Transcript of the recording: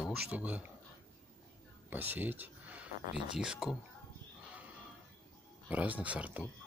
Того, чтобы посеять редиску разных сортов.